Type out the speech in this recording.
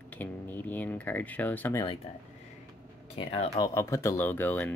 Canadian Card Show, something like that. I'll put the logo in